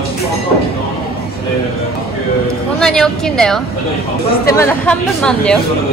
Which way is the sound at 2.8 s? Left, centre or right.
Centre.